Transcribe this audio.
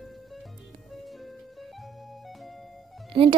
എന്നിട്ട്